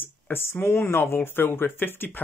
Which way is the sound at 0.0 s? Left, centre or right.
Left.